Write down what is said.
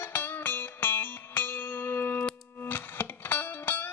(no speech)